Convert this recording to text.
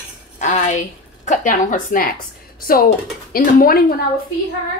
I cut down on her snacks. So in the morning when I would feed her,